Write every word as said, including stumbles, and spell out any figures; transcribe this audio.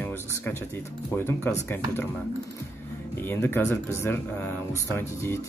Өзі скачать етіп қойдым қазір компьютеріме. Енді қазір біздер установить.